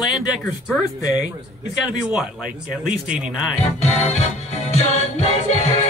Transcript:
Landecker's birthday. He's got to be what, like at least 89. John Landecker.